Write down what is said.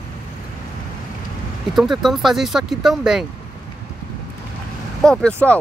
E estão tentando fazer isso aqui também. Bom, pessoal,